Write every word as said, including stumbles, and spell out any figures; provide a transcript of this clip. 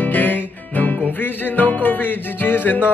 Ninguém. Não convide, não convide dezenove.